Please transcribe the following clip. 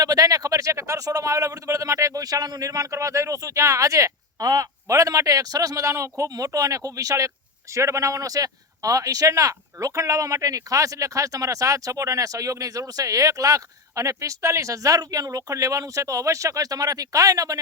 બધાને ખબર છે કે તરસોડામાં આવેલા વૃદ્ધ બળદ માટે ગૌશાળાનું નિર્માણ કરવા જઈ રહ્યો છું. ત્યાં આજે બળદ માટે એક સરસ મજાનો ખૂબ મોટો અને ખૂબ વિશાળ એક શેડ બનાવવાનો છે. એ શેડના લોખંડ લાવવા માટેની ખાસ એટલે ખાસ તમારા સાથ, સપોર્ટ અને સહયોગની જરૂર છે. 1,45,000 રૂપિયાનું લોખંડ લેવાનું છે, તો અવશ્ય કશ તમારાથી કાંઈ ન બને.